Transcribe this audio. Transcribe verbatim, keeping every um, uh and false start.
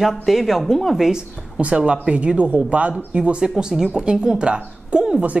Já teve alguma vez um celular perdido ou roubado e você conseguiu encontrar? Como você